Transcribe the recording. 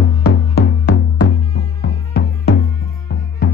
(no speech)